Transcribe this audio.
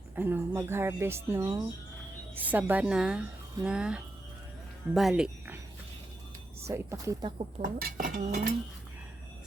Ano, mag-harvest ng sabana na bali. So ipakita ko po ang